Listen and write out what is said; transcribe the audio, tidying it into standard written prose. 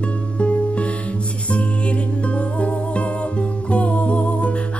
Sisirin mo ako.